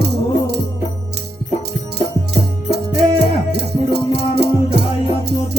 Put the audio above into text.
એ ઉપડું મારું જાય તો.